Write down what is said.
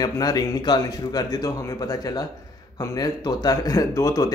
अपना रिंग निकालने शुरू कर दिया, तो हमें पता चला हमने तोता, दो तोते।